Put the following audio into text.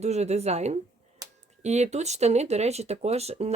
Дуже дизайн. І тут штани, до речі, також.